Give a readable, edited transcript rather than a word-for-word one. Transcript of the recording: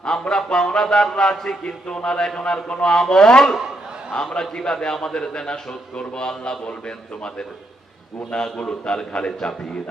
আমরা পাওনাদাররা আছি, কিন্তু ওনার এখন আর কোনো আমল, আমরা কিভাবে আমাদের দেনা শোধ করব? আল্লাহ বলবেন, তোমাদের গুনাহগুলো তার ঘাড়ে চাপিয়ে।